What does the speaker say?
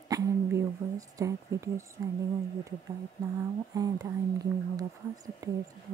And viewers, that video is trending on YouTube right now, and I'm giving you the first updates about.